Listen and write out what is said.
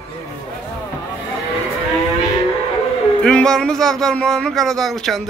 Ünvanımız Ağdam rayonu Qaradağlı kəndi.